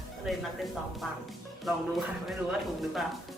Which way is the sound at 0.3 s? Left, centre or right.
Centre.